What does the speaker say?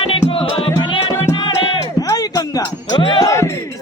Jai Ganga.